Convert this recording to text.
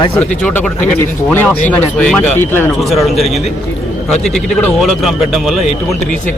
ప్రతి చోట కూడా టికెట్ స్వయంగా చూసి రావడం జరిగింది. ప్రతి టికెట్ కూడా హోలోగ్రామ్ పెట్టడం వల్ల ఎటువంటి రీసైకిల్.